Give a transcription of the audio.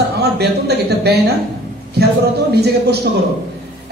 আমার বেতনটা কি একটা ব্যয় না? খেয়াল করো তো, নিজেকে প্রশ্ন করো।